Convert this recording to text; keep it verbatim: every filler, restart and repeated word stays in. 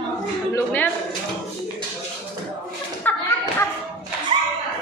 हम लोग ने।